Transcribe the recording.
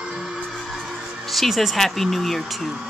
She says Happy New Year too.